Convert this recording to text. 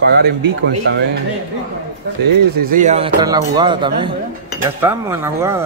Pagar en Bitcoin también. Sí, ya van a estar en la jugada también. Ya estamos en la jugada.